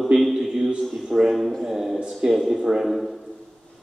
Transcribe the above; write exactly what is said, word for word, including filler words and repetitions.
Be to use different uh, scales, different.